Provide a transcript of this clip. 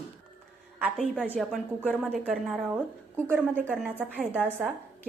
आता ही भाजी आपण कुकरमध्ये करणार आहोत. कुकरमध्ये करण्याचा फायदा असा की